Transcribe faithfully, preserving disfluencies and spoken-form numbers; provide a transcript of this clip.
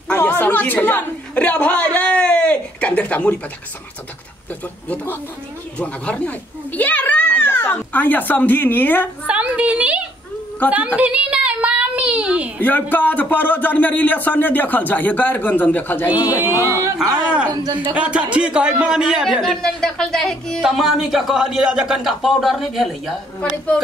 आया समझी रे रे भाई रे कन देखता मुरी पता के समाज सब देखता जो जो जो ना घर नहीं आई ये राम। आया समधिनी समधिनी समधिनी नहीं मामी। ये काज परोजन में रिलेशन नहीं देखल जाए, गैर गंजन देखल जाए। हां अच्छा ठीक है मामी भेल गंजन देखल जाए कि त मामी के कहलिए जे कनका पाउडर नहीं भेलैया। कनी।